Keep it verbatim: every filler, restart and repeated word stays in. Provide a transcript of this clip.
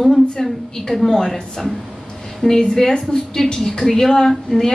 Suncem i kad more sam. Neizvesnost ptičjih krila ne.